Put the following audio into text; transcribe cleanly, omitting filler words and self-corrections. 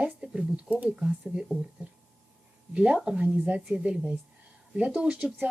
Вести прибутковий касовий ордер для організації Едельвейс. Для того, щоб ця